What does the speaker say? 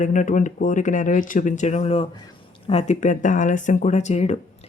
అడిగినటువంటి కోరిక నెరవేర్చి చూపించడంలో అతి పెద్ద ఆలస్యం కూడా చేయడు.